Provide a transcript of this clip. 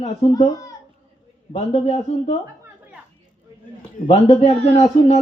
আসুন তো বান্ধবী, আসুন তো বান্ধবী, একজন আসুন না।